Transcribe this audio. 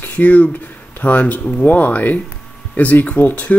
cubed times y is equal to